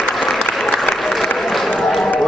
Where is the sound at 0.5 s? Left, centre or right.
Centre.